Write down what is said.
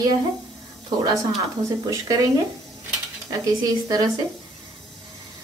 लिया है। थोड़ा सा हाथों से पुश करेंगे या किसी इस तरह से।